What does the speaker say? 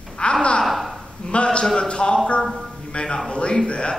I'm not much of a talker. You may not believe that.